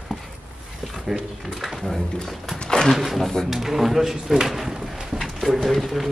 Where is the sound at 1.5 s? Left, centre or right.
Centre.